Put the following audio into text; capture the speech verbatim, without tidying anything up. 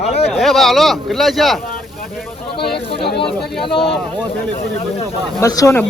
એ ભાઈ, હાલો, કેટલા છે? બસો ને.